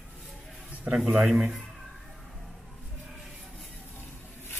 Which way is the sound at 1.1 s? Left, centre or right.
Centre.